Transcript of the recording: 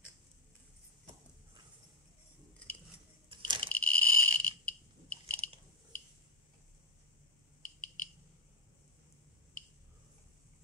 (no speech)